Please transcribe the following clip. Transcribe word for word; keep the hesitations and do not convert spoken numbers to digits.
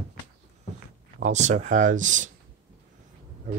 Also has a